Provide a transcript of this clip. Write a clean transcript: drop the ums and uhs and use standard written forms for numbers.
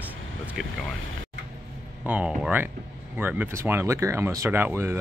Let's get it going. All right, we're at Memphis Wine and Liquor. I'm going to start out with